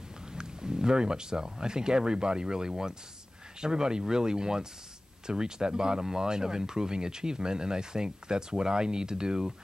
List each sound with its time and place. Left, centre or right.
0.3 s speech: right